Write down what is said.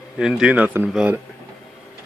You didn't do nothing about it.